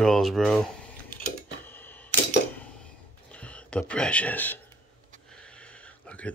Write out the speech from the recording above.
Bro. The precious. Look at